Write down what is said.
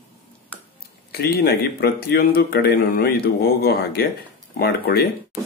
ಕ್ಲೀನಾಗಿ ಪ್ರತಿಯೊಂದು ಕಡೆನೂ ಇದು ಹೋಗೋ ಹಾಗೆ ಮಾಡ್ಕೊಳ್ಳಿ.